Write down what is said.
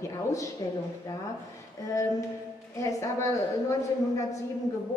Die Ausstellung da. Er ist aber 1907 geboren.